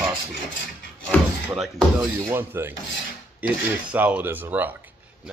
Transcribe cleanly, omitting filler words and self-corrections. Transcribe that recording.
But I can tell you one thing, it is solid as a rock.